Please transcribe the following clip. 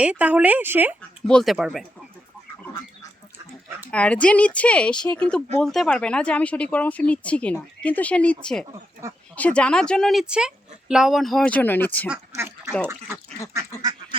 তাহলে সে বলতে পারবে। আর যে নিচ্ছে সে কিন্তু বলতে পারবে না যে আমি সঠিক পরামর্শ নিচ্ছি কিনা, কিন্তু সে নিচ্ছে, সে জানার জন্য নিচ্ছে, লাভবান হওয়ার জন্য নিচ্ছে। তো।